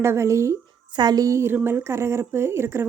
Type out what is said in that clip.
வலி, சளி, இருமல், கரகரப்பு இருக்கிறவங்க.